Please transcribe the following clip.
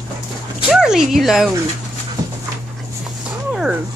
Sure, leave you alone. Sure.